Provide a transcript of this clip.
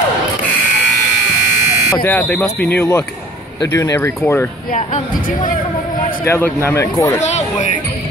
Oh, Dad, they must be new. Look, they're doing every quarter. Yeah, did you want to come over and watch Dad, look, 9-minute quarter. That way.